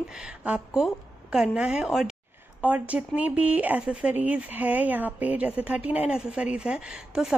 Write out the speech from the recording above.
आपको करना है। और जितनी भी एसेसरीज़ है यहाँ पे, जैसे 39 एसेसरीज़ हैं, तो सब।